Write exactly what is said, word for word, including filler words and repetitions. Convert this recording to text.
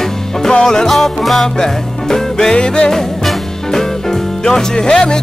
falling off of my back, baby. Don't you hear me?